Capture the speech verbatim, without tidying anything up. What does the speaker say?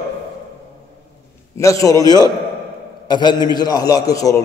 Ne soruluyor? Efendimizin ahlakı soruluyor.